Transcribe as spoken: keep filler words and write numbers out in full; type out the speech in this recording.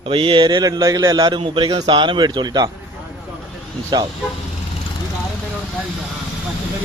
അപ്പോൾ ഈ ഏരിയയിലുണ്ടെങ്കിൽ എല്ലാവരും മൂപ്പരേക്ക് സാധനം മേടിച്ചോളിട്ടാ, ഇൻഷാ അള്ളാ.